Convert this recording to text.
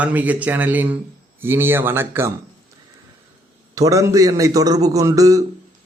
ஆன்மீக சேனலின் இனிய வணக்கம். தொடர்ந்து என்னை தொடர்பு கொண்டு